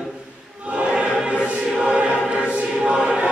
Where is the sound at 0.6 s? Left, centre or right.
Right.